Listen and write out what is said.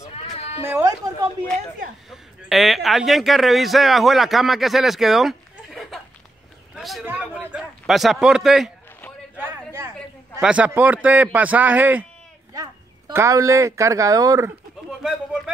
Me voy por convivencia. Alguien que revise debajo de la cama qué se les quedó. Pasaporte. Pasaporte, pasaje, cable, cargador.